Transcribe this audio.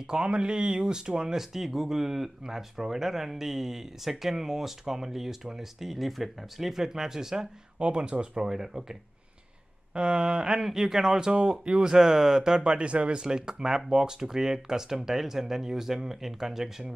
Commonly used one is the Google Maps provider, and the second most commonly used one is the Leaflet Maps. Leaflet Maps is a open source provider. Okay. And you can also use a third-party service like Mapbox to create custom tiles and then use them in conjunction